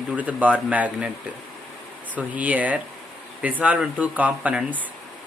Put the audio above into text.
Due to the bar magnet. So here resolve into two components.